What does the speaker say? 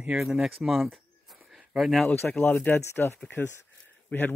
Here in the next month. Right now it looks like a lot of dead stuff because we had